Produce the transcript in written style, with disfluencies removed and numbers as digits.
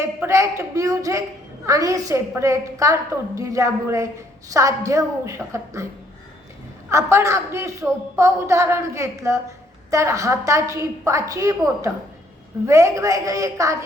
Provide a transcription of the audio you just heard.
Separate music आणि separate cartoon दिल्यामुळे साध्य होऊ शकत नाही. आपण अगदी सोपं उदाहरण घेतलं तर हाताची पाची बोटं वेगवेगळी कार्य.